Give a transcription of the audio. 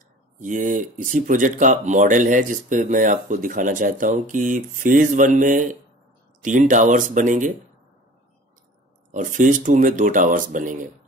ये इसी प्रोजेक्ट का मॉडल है जिस पे मैं आपको दिखाना चाहता हूँ कि फेज़ 1 में 3 टावर्स बनेंगे और फेज़ 2 में 2 टावर्स बनेंगे।